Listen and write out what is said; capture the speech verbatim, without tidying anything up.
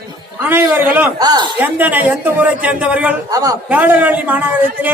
அனைவர்களும் எந்த எந்த ஊரை சேர்ந்தவர்கள்? ஆமா. வேடவள்ளி மாநகரத்திலே.